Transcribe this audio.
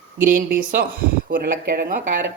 Green piezo ഉരുളക്കിഴങ്ങോ.